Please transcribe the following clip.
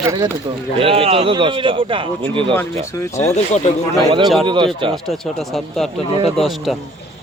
এটা তো 10টা, গুনতি 10টা। আমাদের কটা? আমাদের গুনতি 10টা। 4টে, 5টা, 6টা, 7টা, 8টা, 9টা, 10টা।